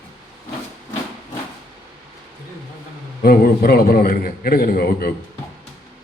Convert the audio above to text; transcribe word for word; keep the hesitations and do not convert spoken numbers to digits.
பரவாயில்ல பரவாயில்ல, எடுங்க எடுங்க எடுங்க. Okay okay.